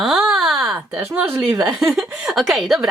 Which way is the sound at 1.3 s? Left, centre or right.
Centre.